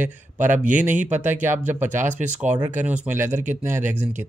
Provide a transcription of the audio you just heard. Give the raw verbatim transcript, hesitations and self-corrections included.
पर अब ये नहीं पता कि आप जब पचास पीस का ऑर्डर करें उसमें लेदर कितना है, रेक्सिन कितना।